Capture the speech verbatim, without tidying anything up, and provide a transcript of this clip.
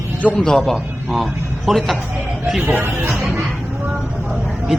조금 더 와봐. 어, 허리 딱 펴고.